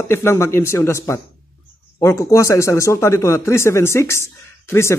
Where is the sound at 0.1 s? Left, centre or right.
Centre.